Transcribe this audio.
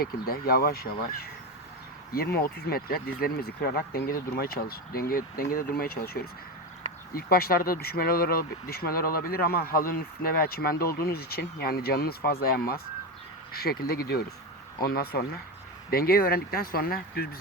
Şekilde yavaş yavaş 20-30 metre dizlerimizi kırarak dengede durmaya çalışıyoruz. İlk başlarda düşmeler olabilir ama halının üstünde veya çimende olduğunuz için yani canınız fazla yanmaz. Şu şekilde gidiyoruz. Ondan sonra dengeyi öğrendikten sonra düz bir